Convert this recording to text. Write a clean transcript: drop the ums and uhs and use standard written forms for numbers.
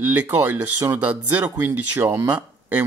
Le coil sono da 0,15 ohm e